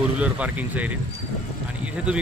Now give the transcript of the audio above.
Four wheeler पार्किंगचा area आणि इथे तुम्ही.